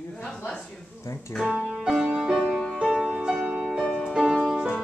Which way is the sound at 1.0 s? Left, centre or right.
Left.